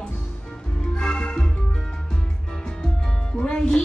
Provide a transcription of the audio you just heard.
Ready?